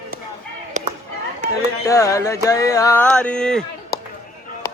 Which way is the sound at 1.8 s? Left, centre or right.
Centre.